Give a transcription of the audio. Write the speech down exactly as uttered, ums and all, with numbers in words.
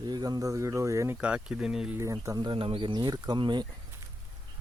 ಶ್ರೀಗಂಧದ ಗಿಡ ಏನಕ್ಕೆ ಹಾಕಿದ್ದೀನಿ ಇಲ್ಲಿ ಅಂತಂದರೆ, ನಮಗೆ ನೀರು ಕಮ್ಮಿ.